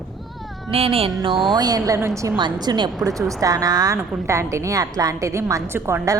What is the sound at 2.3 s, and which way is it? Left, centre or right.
Speech, right.